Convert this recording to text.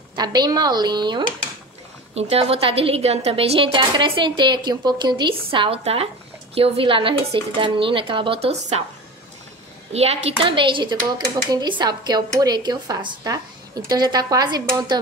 Tá bem molinho. Então, eu vou tá desligando também. Gente, eu acrescentei aqui um pouquinho de sal, tá? Que eu vi lá na receita da menina que ela botou sal. E aqui também, gente, eu coloquei um pouquinho de sal, porque é o purê que eu faço, tá? Então, já tá quase bom também.